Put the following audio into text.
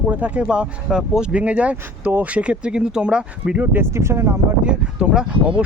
পড়ে থাকে বা পোস্ট ভেঙে যায়, তো সেক্ষেত্রে কিন্তু তোমরা ভিডিও ডেসক্রিপশানে নাম্বার দিয়ে তোমরা অবশ্যই।